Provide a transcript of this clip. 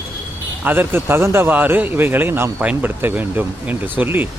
அதற்கு தகுந்தவாறு இவைகளை நாம் பயன்படுத்த வேண்டும் என்று சொல்லி.